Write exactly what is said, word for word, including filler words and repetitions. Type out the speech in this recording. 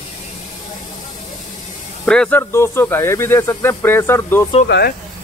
Pressure दो सौ का है, ये भी देख सकते हैं प्रेशर दो सौ का है।